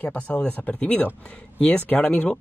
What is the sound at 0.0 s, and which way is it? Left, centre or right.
Speech, left.